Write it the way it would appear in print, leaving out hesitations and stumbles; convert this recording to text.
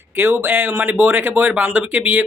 কেউ মানে বউ রেখে বউয়ের বান্ধবীকে বিয়ে।